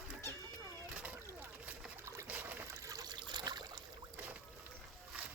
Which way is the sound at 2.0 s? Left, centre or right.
Right.